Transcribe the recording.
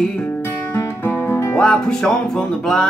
Why push on from the blind?